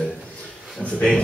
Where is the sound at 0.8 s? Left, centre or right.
Left.